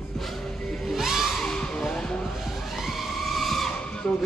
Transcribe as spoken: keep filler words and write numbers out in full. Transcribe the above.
So.